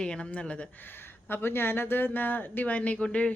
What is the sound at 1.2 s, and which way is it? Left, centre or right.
Speech, left.